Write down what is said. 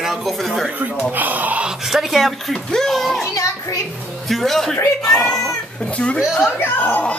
And I'll go for the third. Steadicam. Did you not creep? Do the creep. Do the creep. Oh, God.